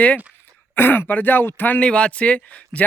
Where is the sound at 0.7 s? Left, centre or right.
Left.